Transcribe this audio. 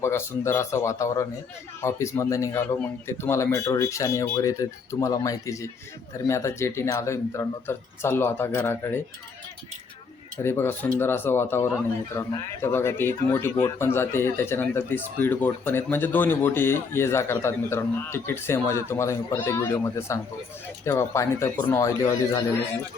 बघा, सुंदर असं वातावरण आहे. ऑफिसमधनं निघालो, मग ते तुम्हाला मेट्रो रिक्षाने वगैरे ते तुम्हाला माहितीच आहे. तर मी आता जेटीने आलो आहे मित्रांनो, तर चाललो आता घराकडे. तर हे बघा, सुंदर असं वातावरण आहे मित्रांनो. ते बघा, ती एक मोठी बोट पण जाते, त्याच्यानंतर ती स्पीड बोट पण आहेत. म्हणजे दोन्ही बोटी ये जा करतात मित्रांनो. तिकीट सेम आहे, तुम्हाला मी प्रत्येक व्हिडिओमध्ये सांगतो. तेव्हा पाणी तर पूर्ण ऑइली ऑइली झालेलं आहे.